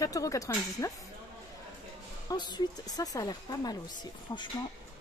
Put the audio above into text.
4,99 €. Ensuite, ça a l'air pas mal aussi. Franchement,